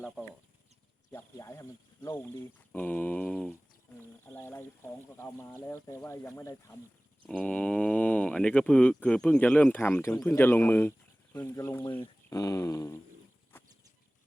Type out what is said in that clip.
เราก็ อยากขยายให้มันโล่งดี อ๋อ เอออะไรอะไรของก็เอามาแล้วแต่ว่ายังไม่ได้ทำ อ๋ออันนี้ก็คือเพิ่งจะเริ่มทำใช่ไหมเพิ่งจะลงมือ เพิ่งจะลงมือ อืม